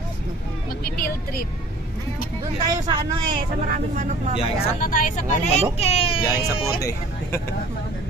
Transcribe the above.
Magpi-field trip. Doon tayo sa ano eh, sa maraming manok mamaya. Biyaheng sa Punta tayo sa palengke. Biyaheng sa pote.